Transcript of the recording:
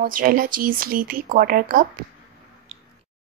Mozzarella cheese ली थी 1/4 cup.